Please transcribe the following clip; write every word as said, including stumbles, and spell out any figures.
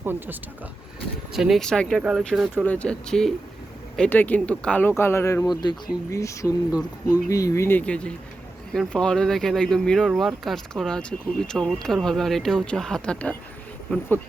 পঞ্চাশ টাকা। আচ্ছা, নেক্সট আরেকটা কালেকশনে চলে যাচ্ছি। এটা কিন্তু কালো কালারের মধ্যে খুবই সুন্দর, খুবই ইউনিক। আছে এখানে ফ্লাওয়ারে দেখেন একদম মিরর ওয়ার্ক কাজ করা আছে খুবই চমৎকারভাবে। আর এটা হচ্ছে হাতাটা এবং।